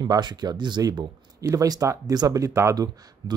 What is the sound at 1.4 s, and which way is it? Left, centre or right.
Speech, right.